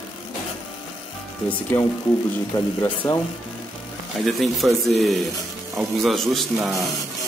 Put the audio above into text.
Então, esse aqui é um cubo de calibração. Ainda tem que fazer alguns ajustes na.